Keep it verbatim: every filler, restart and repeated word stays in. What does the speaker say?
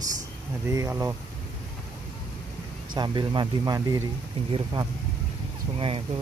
Jadi kalau sambil mandi-mandi di pinggir sungai itu.